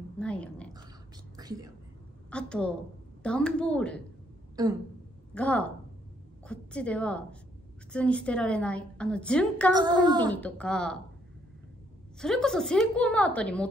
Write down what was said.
ないよね。びっくりだよね。あと段ボールがこっちでは普通に捨てられない。循環コンビニとか、それこそセイコーマートに持